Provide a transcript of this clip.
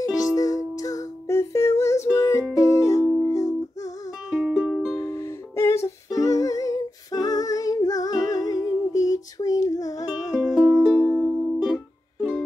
Reach the top if it was worth the uphill climb. There's a fine, fine line between love.